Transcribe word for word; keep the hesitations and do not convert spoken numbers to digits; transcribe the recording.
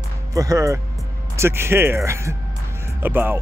for her to care about.